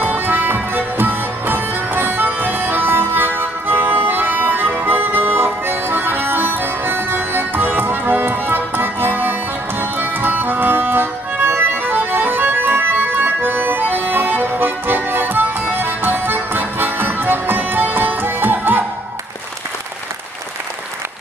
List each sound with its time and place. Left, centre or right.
0.0 s music: right